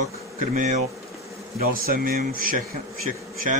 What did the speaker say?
Krmil, dal jsem jim všem.